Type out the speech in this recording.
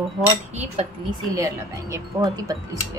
बहुत ही पतली सी लेयर लगाएंगे, बहुत ही पतली सी लेयर।